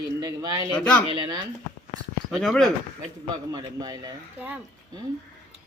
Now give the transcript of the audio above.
இன்றைக்கு வாயில அதான். வைக்கல நான். கொஞ்சம் எப்படி இருக்கு? வச்சு பார்க்க மாட்டேன் வாயில. ம்.